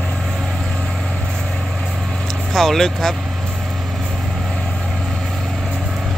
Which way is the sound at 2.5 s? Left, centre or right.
Centre.